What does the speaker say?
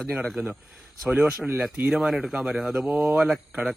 കിടക്കുന്നു, സൊല്യൂഷനില്ല, തീരുമാനം എടുക്കാൻ പറ്റുന്നു, അതുപോലെ.